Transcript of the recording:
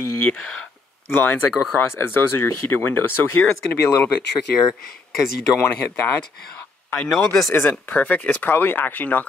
The lines that go across, as those are your heated windows. So here it's going to be a little bit trickier because you don't want to hit that. I know this isn't perfect. It's probably actually not